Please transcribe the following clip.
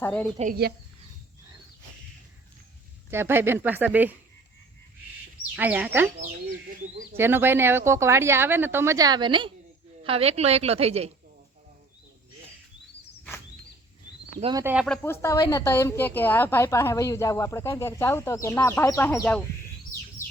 Ready થઈ ગયા. ત્યાં ભાઈ બેન પાછા બે અહીંયા કા જેનો ભાઈને હવે કોક વાડિયા આવે ને તો મજા આવે નહીં? હવે એકલો એકલો થઈ જાય. ગમે ત્યાં આપણે પૂછતા હોય ને તો એમ કે આ ભાઈ પાસે વયું જવું. આપણે કઈ કે જાવું તો કે ના, ભાઈ પાસે જવું.